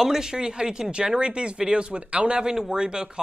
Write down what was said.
I'm going to show you how you can generate these videos without having to worry about